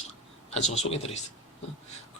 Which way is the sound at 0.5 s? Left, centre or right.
Left.